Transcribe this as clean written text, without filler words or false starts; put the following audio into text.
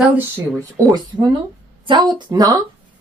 Залишилось. Ось воно. Це от на.